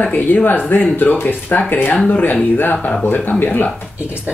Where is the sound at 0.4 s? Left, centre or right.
Left.